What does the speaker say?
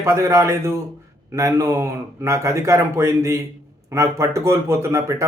పదవి రాలేదు, నాకు అధికారం పోయింది, నాకు పట్టుకోల్పోతున్నా.